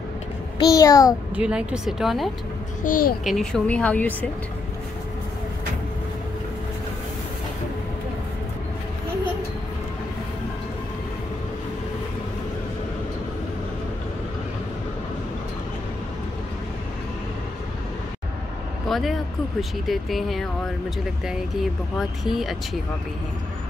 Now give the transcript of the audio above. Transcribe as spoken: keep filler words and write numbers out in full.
Bio. Do you like to sit on it? Yeah. Can you show me how you sit? पौधे आपको खुशी देते हैं और मुझे लगता है कि ये बहुत ही अच्छी हॉबी है।